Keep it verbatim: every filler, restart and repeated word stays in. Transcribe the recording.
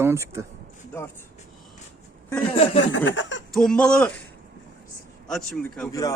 Tamam çıktı. Dört. Tombala. Aç şimdi kanka.